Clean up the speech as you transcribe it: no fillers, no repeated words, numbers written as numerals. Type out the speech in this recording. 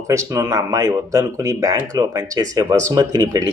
Profession ఉన్న అమ్మాయి వద్దనుకుని బ్యాంకులో పనిచేసే వసుమతిని పెళ్లి.